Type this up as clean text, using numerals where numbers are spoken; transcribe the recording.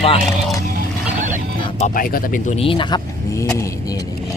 ว่า ต่อไปก็จะเป็นตัวนี้นะครับ นี่นี่นี่